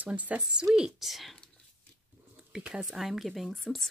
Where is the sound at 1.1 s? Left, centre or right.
Centre.